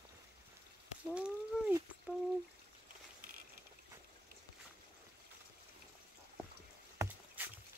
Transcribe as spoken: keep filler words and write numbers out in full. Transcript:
와, 이쁘다.